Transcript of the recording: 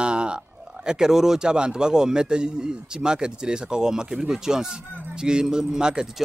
Ekero oroche abanto bagomete chimarket chiresa kogoma Kebirigo chionsi, chimarket.